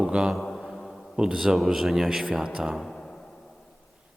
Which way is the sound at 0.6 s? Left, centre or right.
Centre.